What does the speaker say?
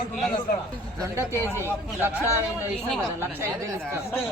రెండో తేదీ 1,00,000 ఇస్తాం కదా, 1,05,000 ఇస్తాం.